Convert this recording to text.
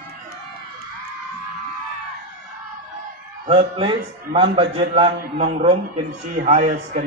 Third place, Manbajitlang Nongrum, Kynshi Higher Secondary.